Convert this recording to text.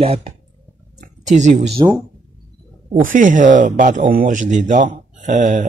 ملعب تيزي وزو، وفيه بعض الأمور جديدة.